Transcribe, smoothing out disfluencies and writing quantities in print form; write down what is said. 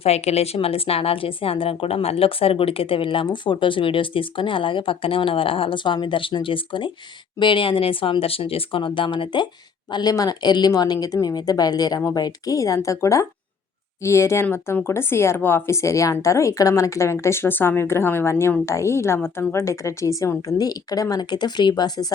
5కి లేచి మళ్ళీ స్నానాలు చేసి అందరం కూడా మళ్ళీ ఒకసారి గుడికి అయితే వెళ్ళాము. ఫొటోస్ వీడియోస్ తీసుకొని అలాగే పక్కనే ఉన్న వరాహాల స్వామి దర్శనం చేసుకొని బేడి ఆంజనేయ స్వామి దర్శనం చేసుకొని వద్దామని అయితే మళ్ళీ మన ఎర్లీ మార్నింగ్ అయితే మేమైతే బయలుదేరాము బయటికి. ఇదంతా కూడా ఈ ఏరియాని మొత్తం కూడా CRO office area అంటారు. ఇక్కడ మనకి ఇలా వెంకటేశ్వర స్వామి విగ్రహం ఇవన్నీ ఉంటాయి. ఇలా మొత్తం కూడా డెకరేట్ చేసి ఉంటుంది. ఇక్కడే మనకైతే ఫ్రీ బస్సెస్.